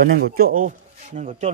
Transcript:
Nên có chỗ.